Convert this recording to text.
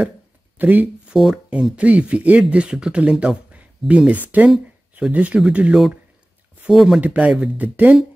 3, 4 and 3. If we add this, the total length of beam is 10. So distributed load 4 multiplied with the 10.